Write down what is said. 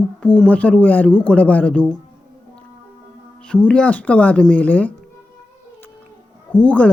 ಉಪ್ಪು, ಮೊಸರು ಯಾರಿಗೂ ಕೊಡಬಾರದು. ಸೂರ್ಯಾಸ್ತವಾದ ಮೇಲೆ ಹೂಗಳನ್ನು.